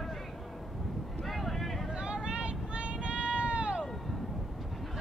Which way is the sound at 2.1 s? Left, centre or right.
Right.